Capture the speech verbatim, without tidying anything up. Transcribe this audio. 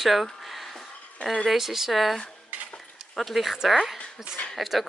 Zo. Uh, deze is uh, wat lichter. Het heeft ook